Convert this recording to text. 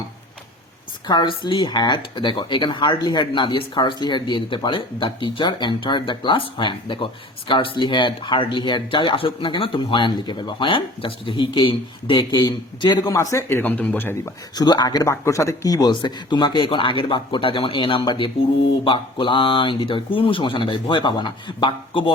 Scarcely had, দেখো এখানে hardly had না দিয়ে স্কার্সলি হ্যাড দিয়ে দিতে পারে। The teacher enter the class when. দেখো, scarcely had, hardly had যাই আসুক না কেন, তুমি হোয়েন লিখে ফেলবা। When just he came, they came, যেরকম আছে এরকম তুমি বসাই দিবা। শুধু আগের বাক্যর সাথে কি বলছে, তোমাকে এখন আগের বাক্যটা যেমন এ নাম্বার দিয়ে পুরো বাক্য লাইন দিতে হবে, কোনো সমস্যা নেই ভাই, ভয় পাবা না। বাক্য।